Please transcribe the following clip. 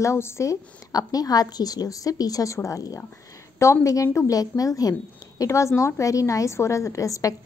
उससे अपने हाथ खींच लिए, उससे पीछा छुड़ा लिया। Tom began to blackmail him. It was not very nice for a respected.